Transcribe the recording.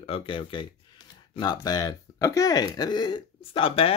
Okay. Not bad. Okay, it's not bad.